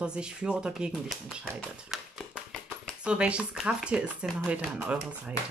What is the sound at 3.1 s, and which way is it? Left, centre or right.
Speech, centre.